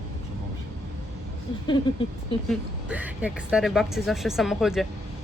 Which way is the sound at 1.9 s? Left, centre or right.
Centre.